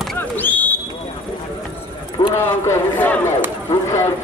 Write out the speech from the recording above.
पुनः अङ्क रिसार्टलाई।